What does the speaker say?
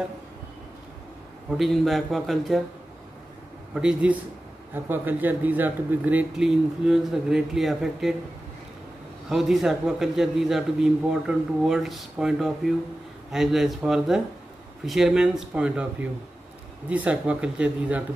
What is in by aquaculture? What is this aquaculture? These are to be greatly influenced, greatly affected. How this aquaculture, these are to be important to world's point of view as well as for the fisherman's point of view. This aquaculture, these are to